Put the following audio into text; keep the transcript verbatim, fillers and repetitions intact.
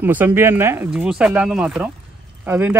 മുസമ്പി തന്നെ ജ്യൂസ് അല്ലാന്ന് മാത്രം. അതിന്റെ.